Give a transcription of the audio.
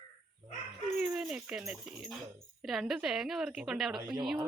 ഇവനൊക്കെ എന്നെ ചെയ്യുന്നു. രണ്ട് തേങ്ങ പെറുക്കിക്കൊണ്ട് അവിടെ. അയ്യോ.